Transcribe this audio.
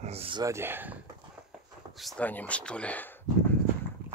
Сзади встанем, что ли.